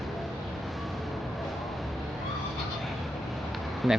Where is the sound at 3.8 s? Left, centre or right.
Centre.